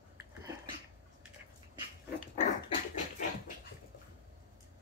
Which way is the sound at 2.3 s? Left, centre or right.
Left.